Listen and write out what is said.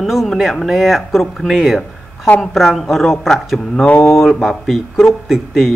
មនុស្សម្នាក់ម្នាក់គ្រប់គ្នាខំប្រឹងរកប្រាក់ចំណូលបាទពីគ្រប់ទិសទី។